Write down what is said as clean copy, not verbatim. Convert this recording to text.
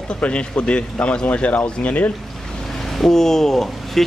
Pra gente poder dar mais uma geralzinha nele. O Fiat.